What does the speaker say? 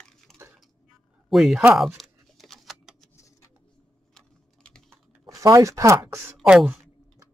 We have 5 packs of